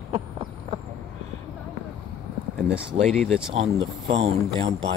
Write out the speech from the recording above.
And this lady that's on the phone down by